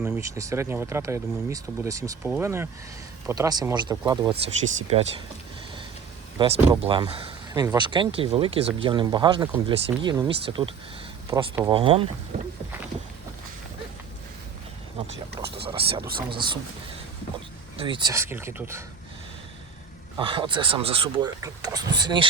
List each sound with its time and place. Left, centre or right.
0.0 s speech: centre
6.4 s speech: centre
12.3 s a sound: centre
15.6 s speech: centre
17.7 s speech: centre
20.1 s speech: centre